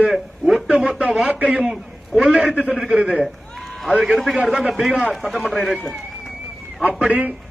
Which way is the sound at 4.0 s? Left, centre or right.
Centre.